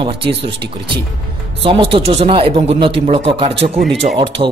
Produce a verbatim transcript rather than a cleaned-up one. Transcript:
ପ୍ରଶ୍ନବାଚୀ ସୃଷ୍ଟି କରିଛି। ସମସ୍ତ ଯୋଜନା ଏବଂ ଉନ୍ନତିମୂଳକ କାର୍ଯ୍ୟକୁ ନିଜ ଅର୍ଥ।